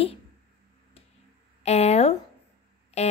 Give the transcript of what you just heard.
L.